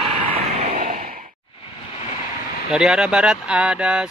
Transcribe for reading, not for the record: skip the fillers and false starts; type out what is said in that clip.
Dari arah barat ada